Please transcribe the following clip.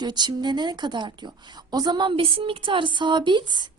Diyor, çimlenene kadar diyor. O zaman besin miktarı sabit.